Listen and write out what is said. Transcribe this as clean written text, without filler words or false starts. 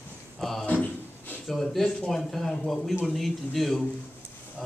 So at this point in time, what we will need to do,